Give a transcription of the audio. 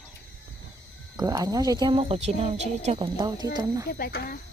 Cứ anh nhớ cho mất của chị nào chứ cho còn đâu thì tôi nó.